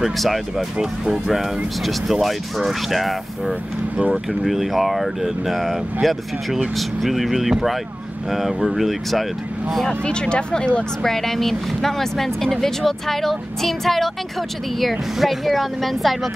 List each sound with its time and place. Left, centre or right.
0.0 s speech: centre
9.8 s speech: centre
11.0 s speech: centre